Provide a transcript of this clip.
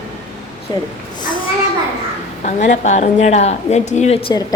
ശരി. അങ്ങനെ പറഞ്ഞടാ. ഞാൻ TV വെച്ച് തരട്ടെ.